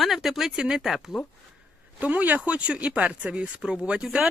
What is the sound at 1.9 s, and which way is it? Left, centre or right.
Speech, right.